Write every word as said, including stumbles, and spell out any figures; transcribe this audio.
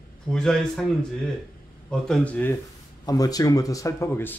부자의 상인지 어떤지 한번 지금부터 살펴보겠습니다.